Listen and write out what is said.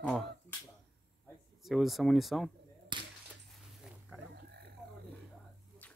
Ó, você usa essa munição.